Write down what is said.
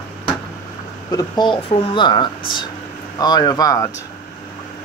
But apart from that, I have had